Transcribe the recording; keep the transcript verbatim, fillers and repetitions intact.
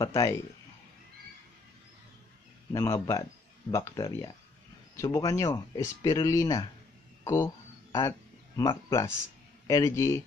Patay ng mga bad bacteria. Subukan nyo, Spirulina, Ko at Mac Plus Energy.